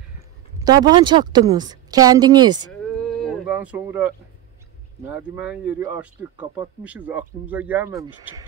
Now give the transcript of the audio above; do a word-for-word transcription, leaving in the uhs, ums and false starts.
Taban çaktınız kendiniz. Ondan sonra merdiven yeri açtık, kapatmışız, aklımıza gelmemiş.